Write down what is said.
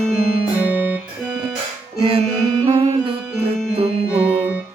എന്നടുത്തെത്തുമ്പോൾ.